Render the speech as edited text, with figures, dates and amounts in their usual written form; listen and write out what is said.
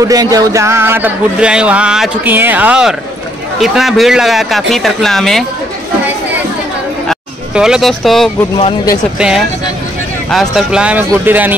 गुड्डी रानी जहाँ आना तब गुड्डी रानी वहाँ आ चुकी हैं और इतना भीड़ लगा है काफ़ी तरकुलहा में। तो हेलो दोस्तों, गुड मॉर्निंग। देख सकते हैं आज तरकुलहा में गुड्डी रानी।